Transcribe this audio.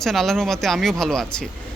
আল্লাহর রহমতে আমিও ভালো আছি।